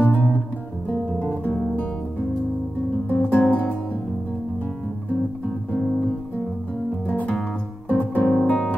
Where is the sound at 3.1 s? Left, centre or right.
Left.